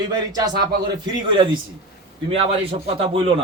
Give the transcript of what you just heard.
Delivery charge আপা করে free করে দিছি, তুমি আবার এইসব কথা বইলো না।